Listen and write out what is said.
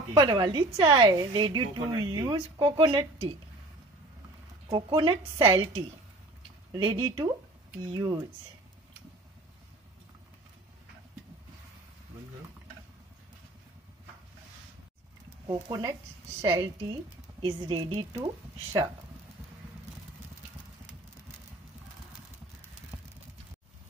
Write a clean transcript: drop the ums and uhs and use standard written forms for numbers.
पर वाली चाय ready to use coconut tea, coconut shell tea ready to use. Coconut shell tea is ready to serve.